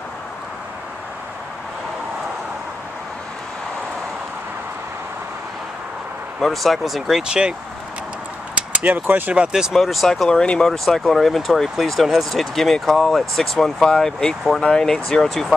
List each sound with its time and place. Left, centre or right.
6.4 s speech: centre
7.2 s speech: centre
8.5 s a sound: right
9.0 s speech: right
9.5 s speech: centre
9.8 s speech: centre